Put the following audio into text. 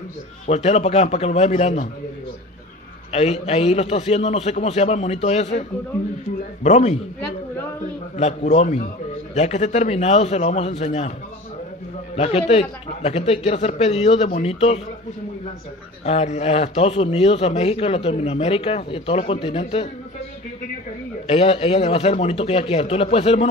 Voltéalo para acá, para que lo vaya mirando. Ahí lo está haciendo, no sé cómo se llama el monito ese. Bromi. La Kuromi. La Kuromi. Ya que esté terminado, se lo vamos a enseñar. La gente que quiere hacer pedidos de monitos a Estados Unidos, a México, a Latinoamérica y a todos los continentes, ella le va a hacer el monito que ella quiera. Tú le puedes hacer el mono.